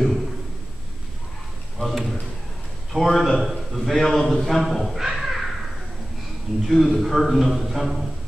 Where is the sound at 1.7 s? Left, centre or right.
Centre.